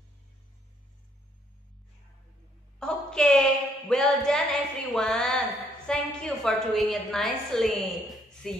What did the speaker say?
Okay, well done everyone. Thank you for doing it nicely. See